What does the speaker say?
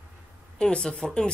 Imise.